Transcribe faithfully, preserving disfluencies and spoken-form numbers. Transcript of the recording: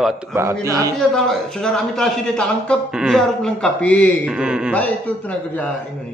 Berarti Artinya kalau secara administrasi dia tak lengkap, mm-hmm. dia harus melengkapi gitu. Mm-hmm. Baik itu tenaga kerja Indonesia.